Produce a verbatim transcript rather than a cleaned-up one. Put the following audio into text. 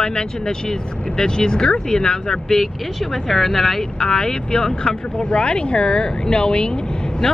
I mentioned that she's that she's girthy, and that was our big issue with her, and that I, I feel uncomfortable riding her knowing,